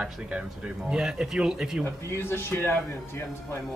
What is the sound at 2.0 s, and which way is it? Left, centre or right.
Speech, left.